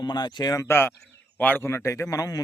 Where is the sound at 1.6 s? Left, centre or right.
Left.